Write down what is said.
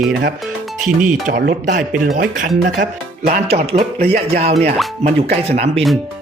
นะครับ ที่นี่จอดรถได้เป็นร้อยคันนะครับลานจอดรถระยะยาวเนี่ยมันอยู่ใกล้สนามบิน